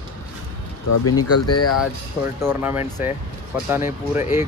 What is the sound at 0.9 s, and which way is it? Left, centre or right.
Speech, left.